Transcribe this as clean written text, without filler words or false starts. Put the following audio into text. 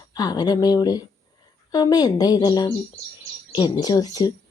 അവൻ അമ്മയോട്, അമ്മ എന്താ ഇതെല്ലാം എന്ന് ചോദിച്ചു.